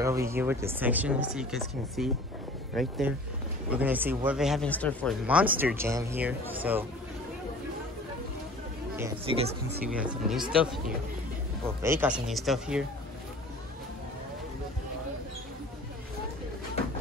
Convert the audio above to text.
Over here with the section, so you guys can see right there. We're gonna see what they have in store for Monster Jam here. So yeah, so you guys can see we have some new stuff here. Well, they got some new stuff here.